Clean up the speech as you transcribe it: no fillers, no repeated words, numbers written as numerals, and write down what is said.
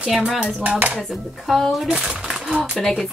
Camera as well because of the code. But I could